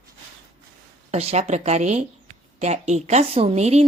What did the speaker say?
अशा प्रकारे त्या एका सोनेरी.